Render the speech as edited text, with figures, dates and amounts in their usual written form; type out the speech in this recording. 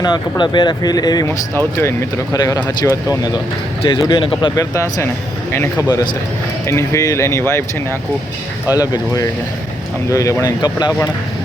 એના કપડાં પહેર્યા ફીલ એવી મસ્ત આવતી હોય ને મિત્રો, ખરેખર સાચી વાત કહું ને તો જે ઝુડિયોના કપડાં પહેરતા હશે ને એને ખબર હશે, એની ફીલ, એની વાઇબ છે ને આખું અલગ જ હોય છે. આમ જોઈ લે, પણ એ કપડાં પણ.